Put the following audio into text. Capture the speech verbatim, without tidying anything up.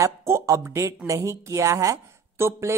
App को update नहीं किया है तो प्ले।